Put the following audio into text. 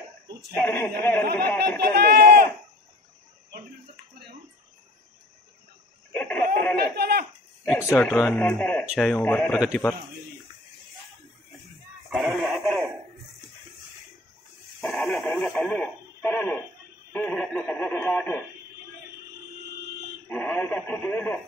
61 run 6 over प्रगति पर। करण वहां पर सामना करेंगे कल्लू। करण अपने कब्जे के साथ यहाँ एक अच्छी गेंद।